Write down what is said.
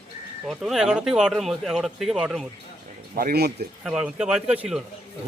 ঘটনা 11টা থেকে 12টার মধ্যে, 11টা থেকে 12টার মধ্যে। বাড়ির মধ্যে? হ্যাঁ, বাড়ির মধ্যে, বাড়িতে কেউ ছিল না।